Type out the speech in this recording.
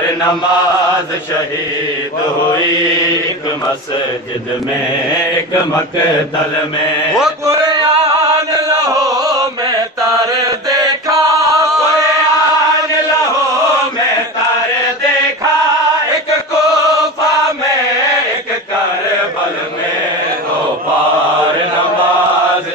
नमाज शहीद हुई, एक मस्जिद में एक मकतल में। वो कुरान लहो में तर देखा, कुरान लहो में तर देखा, एक कोफा में एक करबल में। दो बार नमाज।